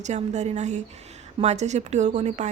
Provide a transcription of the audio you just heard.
आमदारीण आहे. माझ्या शेपटीवर कोणी पाय.